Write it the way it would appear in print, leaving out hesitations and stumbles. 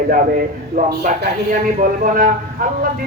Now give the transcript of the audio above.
যাবে। লম্বা কাহিনী আমি বলবো না। আল্লাহ।